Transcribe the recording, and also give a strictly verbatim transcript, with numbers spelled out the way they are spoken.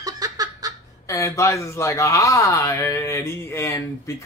And Biza's like, aha! And he and because.